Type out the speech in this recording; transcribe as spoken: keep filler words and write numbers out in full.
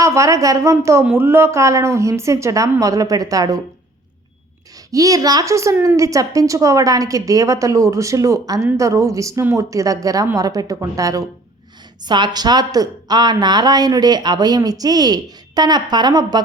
వరగర్వంతో ముల్లోకాలను హింసించడం మొదలు పెడతాడు. ఈ రాక్షసుని నుండి తప్పించుకోవడానికి దేవతలు, ఋషులు అందరూ విష్ణుమూర్తి దగ్గర మొరపెట్టుకుంటారు. సాక్షాత్ ఆ నారాయణుడే అభయం ఇచ్చి తన పరమ.